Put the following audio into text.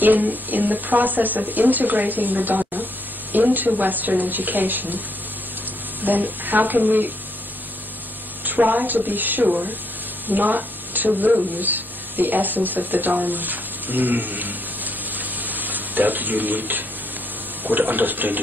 In the process of integrating the Dharma into Western education, then how can we try to be sure not to lose the essence of the Dharma? That you need good understanding.